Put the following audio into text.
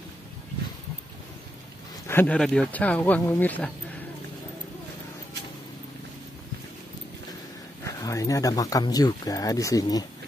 Ada radio Cawang pemirsa. Nah, ini ada makam juga di sini.